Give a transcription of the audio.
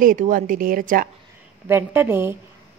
లేదు అంది నీరజ. వెంటనే.